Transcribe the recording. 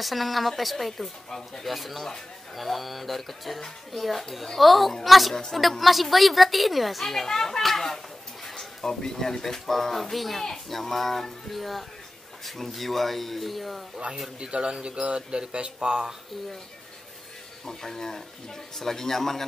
Seneng sama Vespa itu? Ya seneng, memang dari kecil. Iya. Oh, masih bayi berarti ini, Mas? Iya. Hobinya di Vespa. Hobinya. Nyaman. Iya. Menjiwai. Iya. Lahir di jalan juga dari Vespa. Iya. Makanya selagi nyaman kan.